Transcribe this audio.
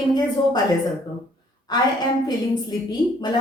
म्हणजे झोप आल्यासारखं. I am feeling sleepy. मला.